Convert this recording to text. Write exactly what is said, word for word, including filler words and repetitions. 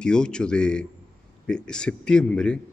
Veintiocho de septiembre.